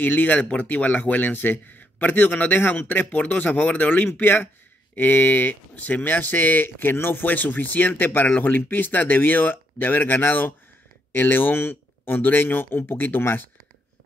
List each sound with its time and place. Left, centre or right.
0.0 s speech: left